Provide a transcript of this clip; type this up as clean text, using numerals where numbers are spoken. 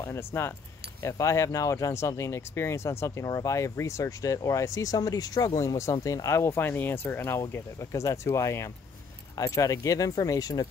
And it's not. If I have knowledge on something, experience on something, or if I have researched it, or I see somebody struggling with something, I will find the answer and I will give it, because that's who I am. I try to give information to